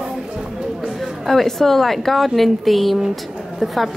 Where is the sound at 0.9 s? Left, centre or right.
Centre.